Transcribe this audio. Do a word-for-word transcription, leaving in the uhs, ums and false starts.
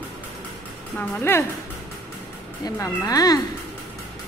ମାମା ଲୋ, ଏ ମାମା।